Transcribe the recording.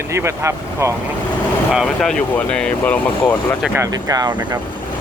เป็นที่ประทับของ พระเจ้าอยู่หัวในบรมโกศรัชกาลที่ 9 นะครับ